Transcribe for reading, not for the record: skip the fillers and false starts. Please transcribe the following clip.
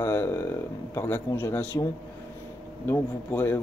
par la congélation. Donc vous pourrez.